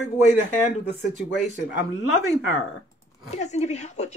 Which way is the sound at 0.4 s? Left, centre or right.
Left.